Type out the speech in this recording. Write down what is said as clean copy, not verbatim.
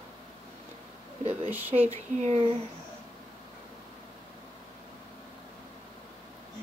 Bit of a shape here.